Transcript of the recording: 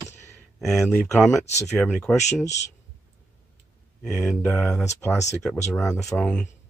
And leave comments if you have any questions. And that's plastic that was around the phone.